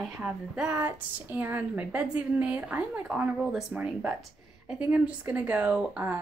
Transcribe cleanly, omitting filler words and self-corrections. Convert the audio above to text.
I have that, and my bed's even made. I'm like on a roll this morning, but I think I'm just gonna go